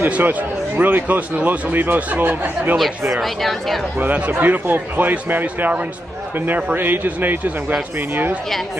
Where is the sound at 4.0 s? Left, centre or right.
Right.